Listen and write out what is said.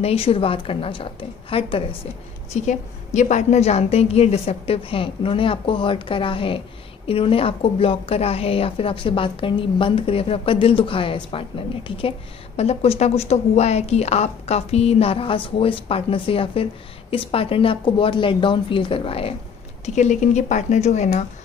नई शुरुआत करना चाहते हैं हर तरह से, ठीक है। ये पार्टनर जानते हैं कि ये डिसेप्टिव हैं, इन्होंने आपको हर्ट करा है, इन्होंने आपको ब्लॉक करा है, या फिर आपसे बात करनी बंद करी, या फिर आपका दिल दुखाया है इस पार्टनर ने, ठीक है। मतलब कुछ ना कुछ तो हुआ है कि आप काफ़ी नाराज़ हो इस पार्टनर से, या फिर इस पार्टनर ने आपको बहुत let down feel करवाया है, ठीक है। लेकिन ये पार्टनर जो है ना,